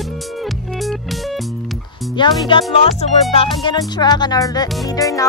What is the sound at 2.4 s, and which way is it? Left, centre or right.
A child's voice, centre.